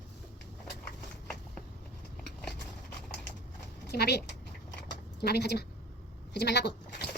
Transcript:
김하빈, 김하빈 하지마. 하지 말라고.